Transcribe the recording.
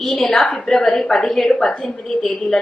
ఈ నెల ఫిబ్రవరి 17, 18 తేదీలలో.